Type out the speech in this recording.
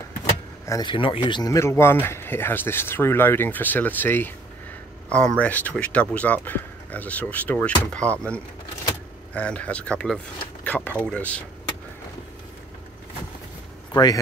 And if you're not using the middle one, it has this through loading facility, armrest which doubles up as a sort of storage compartment, and has a couple of cup holders. Grey.